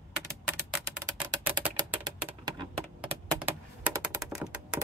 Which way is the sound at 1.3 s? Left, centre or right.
Centre.